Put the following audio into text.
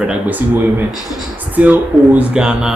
Agbesi Woyome still owes Ghana